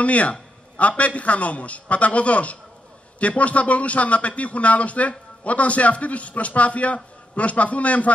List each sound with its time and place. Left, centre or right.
0.0 s a man's voice: left